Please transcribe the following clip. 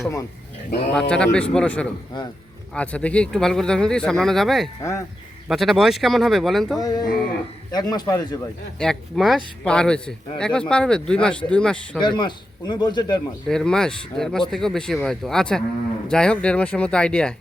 সমান। বাচ্চাটা বেশ বড় সড়ো। হ্যাঁ। আচ্ছা, দেখি একটু ভালো করে দেখেন, দেখি সামলানো যাবে? হ্যাঁ। বাচ্চাটা বয়স কেমন হবে বলেন তো? ওই এক মাস পার হয়েছে ভাই। এক মাস পার হয়েছে। এক মাস পার হবে, 2 মাস, 2 মাস হবে। দেড় মাস, উনি বলছে দেড় মাস। দেড় মাস, দেড় মাস থেকেও বেশি হবে হয়তো। আচ্ছা, যাই হোক, দেড় মাসের মতো আইডিয়া।